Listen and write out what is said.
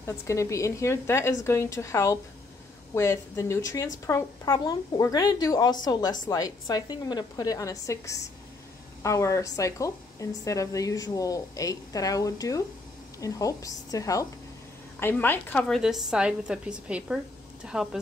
That's going to be in here. That is going to help with the nutrients problem. We're going to do also less light, so I think I'm going to put it on a 6-hour cycle instead of the usual 8 that I would do, in hopes to help. I might cover this side with a piece of paper to help as